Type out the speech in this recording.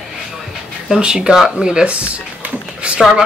Then she got me this Starbucks.